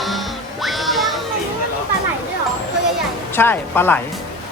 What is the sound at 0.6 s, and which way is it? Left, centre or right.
Music, centre.